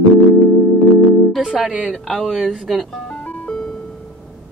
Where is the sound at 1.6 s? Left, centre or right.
Centre.